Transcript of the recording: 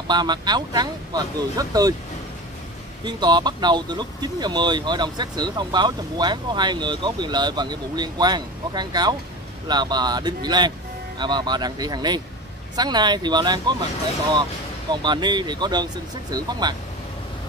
Bà mặc áo trắng và cười rất tươi. Phiên tòa bắt đầu từ lúc 9 giờ 10, hội đồng xét xử thông báo trong vụ án có hai người có quyền lợi và nghĩa vụ liên quan có kháng cáo là bà Đinh Thị Lan và bà Đặng Thị Hàn Ni. Sáng nay thì bà Lan có mặt tại tòa, còn bà Ni thì có đơn xin xét xử vắng mặt.